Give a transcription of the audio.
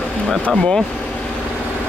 Mas tá bom.